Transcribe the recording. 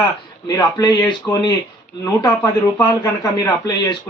మీరు అప్లై చేసుకొని 110 రూపాయలు కనుక మీరు అప్లై చేసుకున్న.